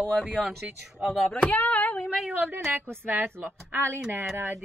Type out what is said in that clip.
U aviončiću, ali dobro. Ja, evo ima i ovde neko svetlo, ali ne radi.